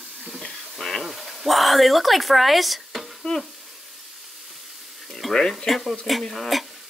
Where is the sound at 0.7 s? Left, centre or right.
Centre.